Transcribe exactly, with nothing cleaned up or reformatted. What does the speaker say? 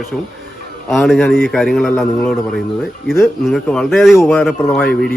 ശേഷവും ആണ് ഞാൻ ഈ കാര്യങ്ങളെല്ലാം നിങ്ങളോട് പറയുന്നത്. ഇത് നിങ്ങൾക്ക് വളരെയധികം ഉപകാരപ്രദമായ വീഡിയോ.